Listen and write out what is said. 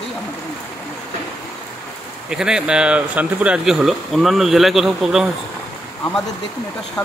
আমাদের অনুষ্ঠান। এখানে শান্তিপুরে আজকে হলো, অন্যান্য জেলায় কোথাও প্রোগ্রাম হয়েছে? আমাদের দেখুন, এটা সারা